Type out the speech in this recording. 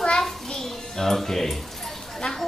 Left these. Okay. Now.